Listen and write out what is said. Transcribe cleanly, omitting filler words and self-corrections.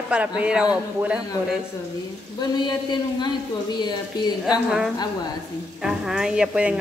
Para pedir agua pura, por eso. Todavía. Bueno, ya tiene un año todavía, ya piden agua, agua así. Ajá, y ya pueden.